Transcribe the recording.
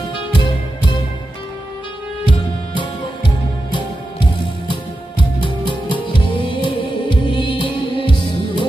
헤일 수.